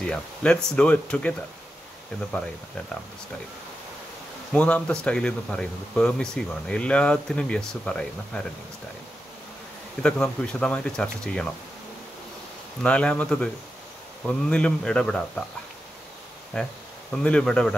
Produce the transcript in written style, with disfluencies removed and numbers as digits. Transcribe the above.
ചെയ്യാം, let's do it together എന്ന് പറയുന്ന രണ്ടാമത്തെ സ്റ്റൈൽ. മൂന്നാമത്തെ സ്റ്റൈൽ എന്ന് പറയുന്നത് പെർമിസീവാണ്, എല്ലാത്തിനും യെസ് പറയുന്ന പാരൻറ്റിങ് സ്റ്റൈൽ. ഇതൊക്കെ നമുക്ക് വിശദമായിട്ട് ചർച്ച ചെയ്യണം. നാലാമത്തത് ഒന്നിലും ഇടപെടാത്ത.